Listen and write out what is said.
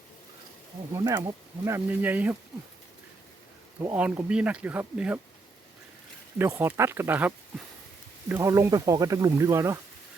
โอ้หัวหน้าครับหัวหน้าใหญ่ๆครับ ตัวอ่อนก็มีนักอยู่ครับนี่ครับ เดี๋ยวขอตัดกันนะครับ เดี๋ยวเราลงไปพอกันตักหลุมดีกว่าเนาะ